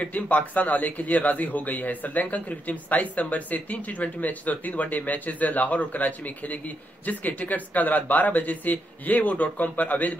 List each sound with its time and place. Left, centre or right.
0.0 s a man's voice: left